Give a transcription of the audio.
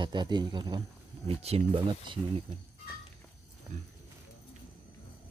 Hati-hati ini kawan-kawan, licin banget di sini nih kan.